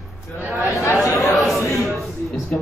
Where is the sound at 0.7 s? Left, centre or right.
Left.